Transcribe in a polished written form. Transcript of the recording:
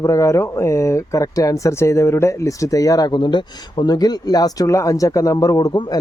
പ്രകാരം correct answer ചെയ്തവരുടെ list തയ്യാറാക്കുന്നുണ്ട്. ഒന്നുകിൽ ലാസ്റ്റുള്ള 5 അക്ക നമ്പർ കൊടുക്കും.